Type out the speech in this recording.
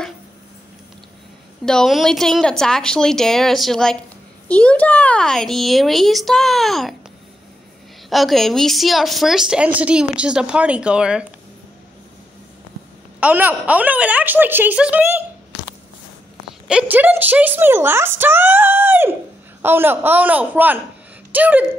The only thing that's actually there is just like, you died, you restart. Okay, we see our first entity, which is the party goer. Oh no, it actually chases me? It didn't chase me last time! Oh no, run. Dude, it